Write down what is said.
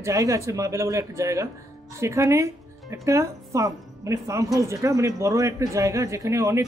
জায়গা আছে, মাবেলা বলে একটা জায়গা, সেখানে একটা ফার্ম, মানে ফার্ম হাউস, যেটা মানে বড় একটা জায়গা যেখানে অনেক।